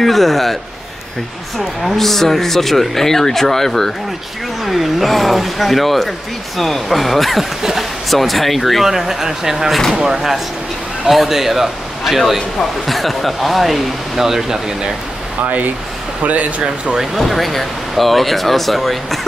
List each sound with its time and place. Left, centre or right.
0.0 s speech: centre
1.9 s speech: centre
11.1 s speech: centre
16.2 s speech: right
16.6 s speech: right
17.2 s speech: centre